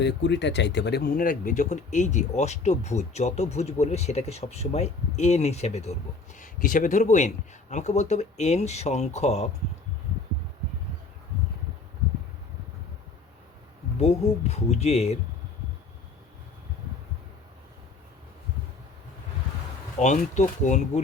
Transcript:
20টা চাইতে পারে। মনে রাখবে যখন এই যে অষ্টভুজ, যত ভুজ বলবে সেটাকে সবসময় এন হিসেবে ধরবো। হিসেবে ধরবো? এন। আমাকে বলতে হবে এন সংখ্যক বহুভুজের অন্তঃকোণগুলি।